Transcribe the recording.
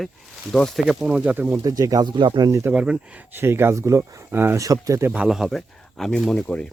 10 থেকে 15 জাতের মধ্যে যে গাছগুলো আপনারা নিতে পারবেন সেই গাছগুলো সবচাইতে ভালো হবে আমি মনে করি।